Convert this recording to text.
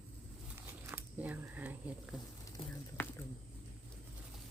ย่างหาเห็ดก่อน ย่างดุ่มๆ